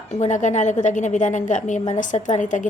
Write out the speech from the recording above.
గుణగణాలకు తగిన విధానంగా మీ మనస్తత్వానికి తగిన.